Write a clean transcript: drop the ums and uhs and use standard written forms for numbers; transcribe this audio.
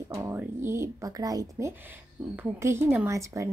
और ये बकरा ईद में भूखे ही नमाज़ पढ़ना।